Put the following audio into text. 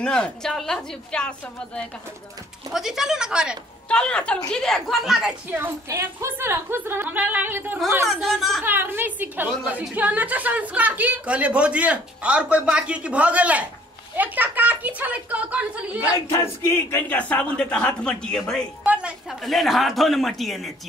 ना। चल जी प्यार से बजाय कहां। भौजी चलू ना घरे। चलू ना चलू दीदी, गोर लागै छियै हम। ए खुश रह खुश रह, हमरा लागलै तोर संस्कार नहीं सिखल। सिखियो ना छै संस्कार की। कहलिए भौजी और कोई बाकी की भ गेलै? एकटा काकी छलै, कोन छलियै? बैठस की कनिका साबुन दे त हाथ मटिएबै। ले न हाथो न मटिएने।